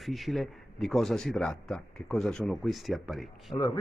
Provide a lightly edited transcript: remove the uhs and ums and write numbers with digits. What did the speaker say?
Difficile, di cosa si tratta, che cosa sono questi apparecchi? Allora,